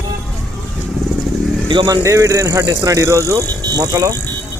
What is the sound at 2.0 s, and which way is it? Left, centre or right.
Speech, right.